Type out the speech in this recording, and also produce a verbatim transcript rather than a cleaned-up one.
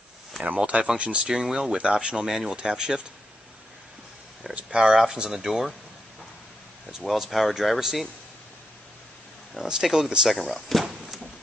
And a multifunction steering wheel with optional manual tap shift. There's power options on the door, as well as power driver's seat. Now let's take a look at the second row.